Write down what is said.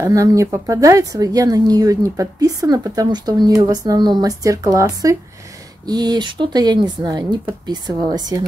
Она мне попадается, я на нее не подписана, потому что у нее в основном мастер-классы. И что-то я не знаю, не подписывалась я.